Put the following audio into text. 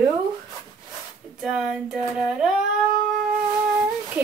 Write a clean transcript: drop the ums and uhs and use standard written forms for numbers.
Dun, da, da, da. Okay.